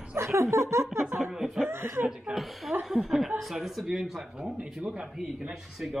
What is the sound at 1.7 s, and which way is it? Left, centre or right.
Speech, right.